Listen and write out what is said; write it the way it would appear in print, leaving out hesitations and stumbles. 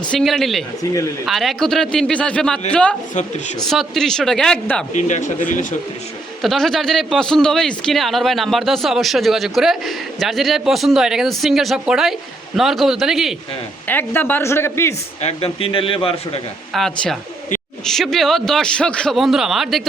Single নিলে। Single নিলে। আর একত্রে তিন পিস আসবে মাত্র 3600। 3600 টাকা একদম। তিনটা একসাথে নিলে 3600। তো দর্শক, যার যেটা পছন্দ হবে স্ক্রিনে আনার ভাই নাম্বার দেওয়া আছে, অবশ্যই যোগাযোগ করে যার যেটা পছন্দ হয়। এটা কিন্তু সিঙ্গেল সব কটাই নর কবুতর, তাই নাকি? হ্যাঁ। একদম 1200 টাকা পিস। একদম, তিনটা নিলে 1200 টাকা। আচ্ছা, সুপ্রিয় দর্শক বন্ধুরা আমার দেখতে।